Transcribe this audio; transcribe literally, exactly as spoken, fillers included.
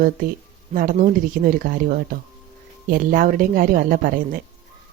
ജീവിതത്തിൽ നടന്നുകൊണ്ടിരിക്കുന്ന ഒരു കാര്യമാണ് കേട്ടോ. എല്ലാവരുടെയും കാര്യമല്ല പറയുന്നത്.